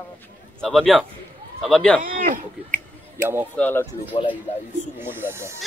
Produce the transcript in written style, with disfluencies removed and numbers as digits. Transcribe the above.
Ça va bien? Ça va bien? Ok. Il y a mon frère là, tu le vois là, il souffre vraiment de la dent.